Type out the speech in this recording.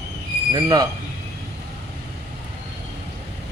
నిన్న.